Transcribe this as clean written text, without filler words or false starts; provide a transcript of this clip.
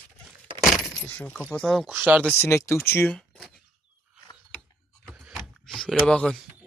Şimdi kapatalım. Kuşlar da sinek de uçuyor. Şöyle bakın.